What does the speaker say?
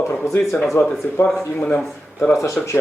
Пропозиція назвати цей парк іменем Тараса Шевченка.